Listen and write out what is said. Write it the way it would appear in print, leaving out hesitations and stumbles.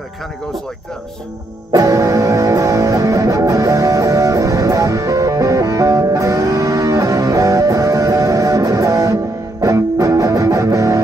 It kind of goes like this.